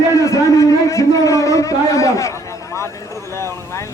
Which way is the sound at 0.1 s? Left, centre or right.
Left.